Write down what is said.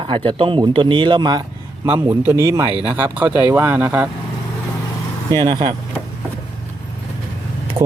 อาจจะต้องหมุนตัวนี้แล้วมาหมุนตัวนี้ใหม่นะครับ เข้าใจว่านะครับ เนี่ยนะครับ